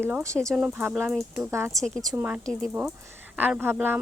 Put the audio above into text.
সেজন্য ভাবলাম একটু গাছে কিছু মাটি দিব। আর ভাবলাম।